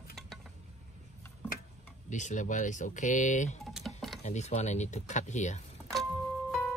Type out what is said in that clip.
This level is okay, and this one I need to cut here.